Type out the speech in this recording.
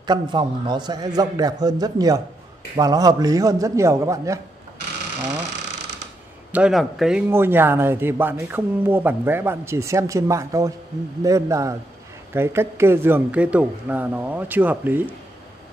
Căn phòng nó sẽ rộng đẹp hơn rất nhiều và nó hợp lý hơn rất nhiều các bạn nhé. Đó. Đây là cái ngôi nhà này thì bạn ấy không mua bản vẽ, bạn chỉ xem trên mạng thôi, nên là cái cách kê giường kê tủ là nó chưa hợp lý.